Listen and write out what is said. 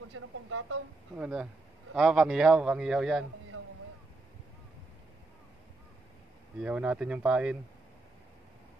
Siya ng panggatong. Ano? Ah, pangihaw, pangihaw yan. Pangihaw mamaya. Ihaw natin yung pain.